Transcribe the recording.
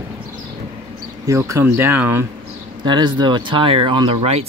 You'll come down. That is the tire on the right